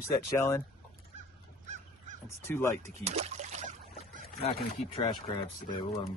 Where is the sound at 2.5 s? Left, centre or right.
Centre.